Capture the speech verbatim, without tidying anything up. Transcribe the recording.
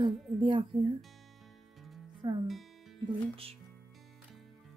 Byakuya from Bleach.